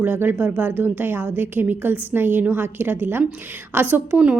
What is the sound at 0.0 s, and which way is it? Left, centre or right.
A woman's voice, right.